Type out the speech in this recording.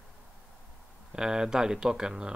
Далі токен.